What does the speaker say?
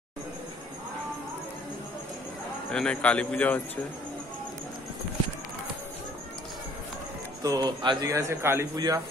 এখানে কালী পূজা হচ্ছে। তো আজকে আছে কালী পূজা।